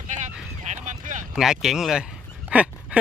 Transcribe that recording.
นะครับขายน้ำมันเครื่อง หงายเก๋งเลย